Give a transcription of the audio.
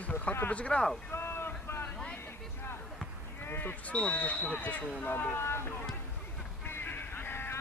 Halko będzie grał. No to przesunął gdzieś piłkę, przesunął na bok.